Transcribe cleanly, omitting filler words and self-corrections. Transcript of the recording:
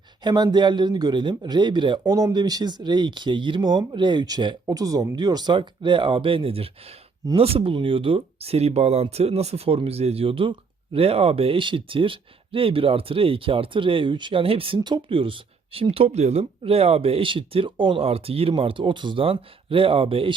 Hemen değerlerini görelim. R1'e 10 ohm demişiz. R2'ye 20 ohm, R3'e 30 ohm diyorsak RAB nedir? Nasıl bulunuyordu seri bağlantı? Nasıl formülize ediyorduk? RAB eşittir R1 artı R2 artı R3. Yani hepsini topluyoruz. Şimdi toplayalım. RAB eşittir 10 artı 20 artı 30'dan RAB.